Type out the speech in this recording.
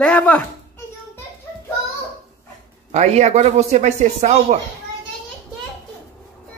Leva! Aí agora você vai ser salva.